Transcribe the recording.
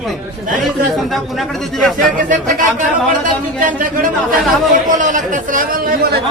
नाही. तुम्ही समजा कुणाकडे ते दिलं शेळके साहेब, काय कामं पडतात त्यांच्याकडे, मग त्यांना बोलावं लागतं, साहेबांना नाही बोलायचं.